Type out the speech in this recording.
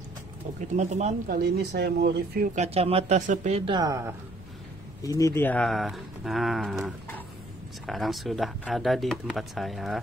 Oke teman-teman, kali ini saya mau review kacamata sepeda. Ini dia. Nah, sekarang sudah ada di tempat saya.